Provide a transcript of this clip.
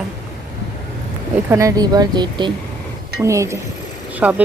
এখানে রিভার যেটাই উনি এই যে সবে।